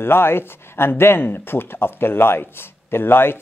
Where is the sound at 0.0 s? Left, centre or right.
Left.